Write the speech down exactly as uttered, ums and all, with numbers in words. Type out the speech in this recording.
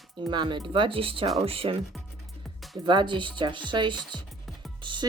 I mamy dwadzieścia osiem, dwadzieścia sześć,